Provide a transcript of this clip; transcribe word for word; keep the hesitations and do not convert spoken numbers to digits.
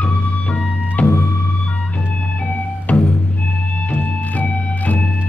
(no speech)